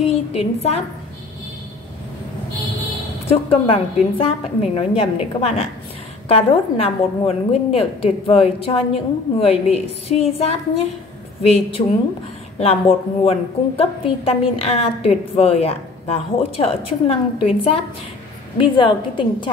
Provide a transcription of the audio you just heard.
Suy tuyến giáp, giúp cân bằng tuyến giáp, mình nói nhầm đấy các bạn ạ. Cà rốt là một nguồn nguyên liệu tuyệt vời cho những người bị suy giáp nhé, vì chúng là một nguồn cung cấp vitamin A tuyệt vời ạ, và hỗ trợ chức năng tuyến giáp. Bây giờ cái tình trạng